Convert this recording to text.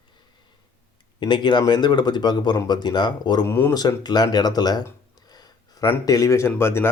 இன்றைக்கி நம்ம எந்த வீடை பற்றி பார்க்க போகிறோம் பார்த்தீங்கன்னா, ஒரு 3 சென்ட் லேண்ட் இடத்துல ஃப்ரண்ட் எலிவேஷன் பார்த்தீங்கன்னா.